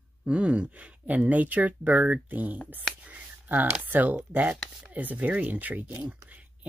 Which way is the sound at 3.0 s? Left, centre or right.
Right.